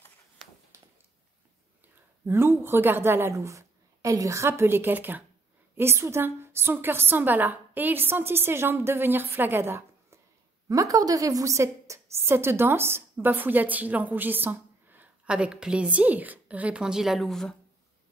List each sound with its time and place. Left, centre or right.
2.2 s a woman's voice: right
3.3 s a woman's voice: right
10.7 s a woman's voice: right
15.2 s a woman's voice: centre